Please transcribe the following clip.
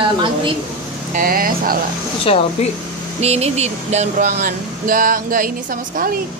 Maghrib. Salah. Itu selfie. Nih, ini di dalam ruangan. Nggak ini sama sekali.